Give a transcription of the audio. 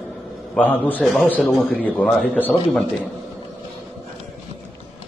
वहाँ दूसरे बहुत से लोगों के लिए गुमराही का सबब भी बनते हैं।